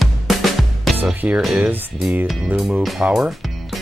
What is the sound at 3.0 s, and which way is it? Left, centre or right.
Speech, centre.